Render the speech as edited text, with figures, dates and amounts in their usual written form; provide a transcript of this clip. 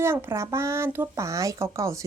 รื่องพระบ้านทั่วไปเก่าๆ